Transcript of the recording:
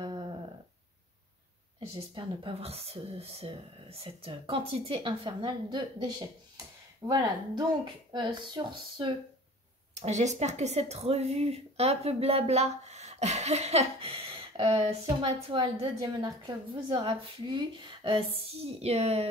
J'espère ne pas voir cette quantité infernale de déchets. Voilà, donc sur ce, j'espère que cette revue un peu blabla sur ma toile de Diamond Art Club vous aura plu. Si